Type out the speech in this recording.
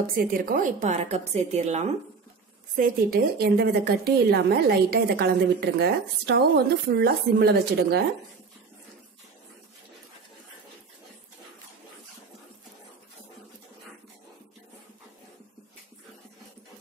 சேர்த்திருக்கோம். இப்போ அரை கப் சேர்த்திடலாம். சேர்த்திட்டு எந்த வித கட்டியும் இல்லாமல் லைட்டாக இதை கலந்து விட்டுருங்க. ஸ்டவ் வந்து ஃபுல்லாக சிம்மில் வச்சுடுங்க.